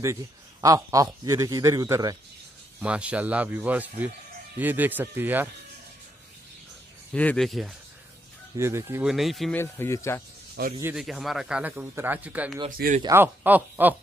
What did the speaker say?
देखिए आओ आओ, ये देखिए इधर ही उतर रहा है माशाल्लाह व्यूअर्स भी। ये देख सकते हैं यार, ये देखिए यार, ये देखिए वो नई फीमेल, ये चार। और ये देखिए हमारा काला कबूतर आ चुका है व्यूअर्स, ये देखिए आओ आओ आओ।